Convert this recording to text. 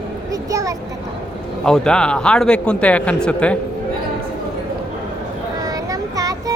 ವಿದ್ಯಾವರ್ಧಕ. ಹೌದಾ? ಹಾಡಬೇಕು ಅಂತ ಯಾಕೆ ಅನಿಸುತ್ತೆ? ನಮ್ಮ ತಾತ.